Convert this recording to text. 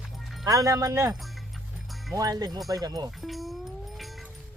હાલ ને મને હું હાલ દઈશ, હું પૈસા હું.